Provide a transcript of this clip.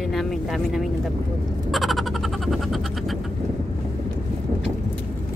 Namin, dami namin nadampot.